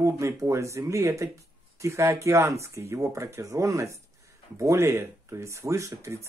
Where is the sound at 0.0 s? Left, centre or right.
Right.